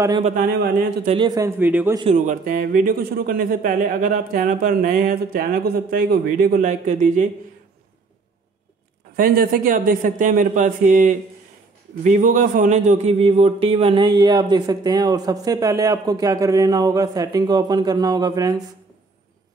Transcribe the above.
बारे में बताने वाले हैं। तो चलिए फ्रेंड्स वीडियो को शुरू करते हैं। वीडियो को शुरू करने से पहले अगर आप चैनल पर नए हैं तो चैनल को सब्सक्राइब और वीडियो को लाइक कर दीजिए। फ्रेंड्स जैसे कि आप देख सकते हैं मेरे पास ये वीवो का फ़ोन है जो कि वीवो T1 है, ये आप देख सकते हैं। और सबसे पहले आपको क्या कर लेना होगा, सेटिंग को ओपन करना होगा फ्रेंड्स।